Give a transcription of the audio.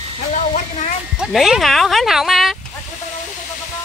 Hello, what's your name? 你好，很好吗？